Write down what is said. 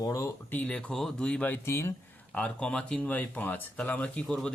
বড়টি লেখো 2/3 আর কমা 3/5। তাহলে আমরা কি করব?